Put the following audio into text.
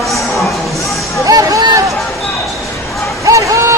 Head hook! Head hook!